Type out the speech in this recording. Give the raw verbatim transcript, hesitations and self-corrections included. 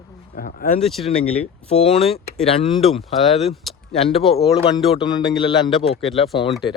അതെന്താ വെച്ചിട്ടുണ്ടെങ്കിൽ ഫോണ് രണ്ടും, അതായത് എന്റെ ഓള് വണ്ടി ഓട്ടുന്നുണ്ടെങ്കിലെല്ലാം എന്റെ പോക്കറ്റിലാണ് ഫോൺ ഇട്ട് തരാം.